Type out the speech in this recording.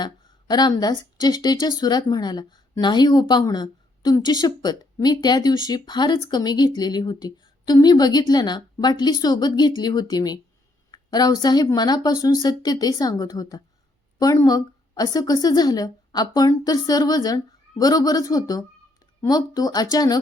रामदास चेष्टेच्या सुरात म्हणाला, नाही हो पाहुणं, तुमची शपथ, मी त्या दिवशी फारच कमी घेतलेली होती. तुम्ही बघितलं ना, बाटली सोबत घेतली होती मी. रावसाहेब मनापासून सत्य ते सांगत होता. पण मग असं कसं झालं? आपण तर सर्वजण बरोबरच होतो. मग तू अचानक